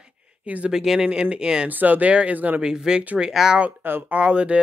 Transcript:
He's the beginning and the end. So there is going to be victory out of all of this.